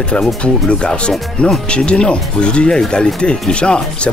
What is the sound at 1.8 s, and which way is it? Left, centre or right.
Speech, left.